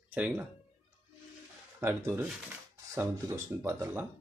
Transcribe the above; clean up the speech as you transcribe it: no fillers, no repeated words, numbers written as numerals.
சரிங்களா? அடுத்து ஒரு செவன்த்து கொஸ்டின் பார்த்துடலாம்.